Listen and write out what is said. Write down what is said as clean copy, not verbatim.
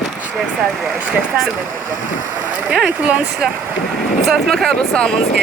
İşlevsel bir yer. İşlevsel mi denirdi? Yani kullanışlı. Uzatma kablosu almanız gerekiyor.